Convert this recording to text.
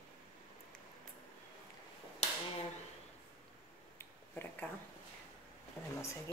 Por acá podemos seguir.